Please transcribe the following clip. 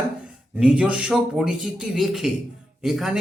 নিজস্ব পরিচিতি রেখে এখানে।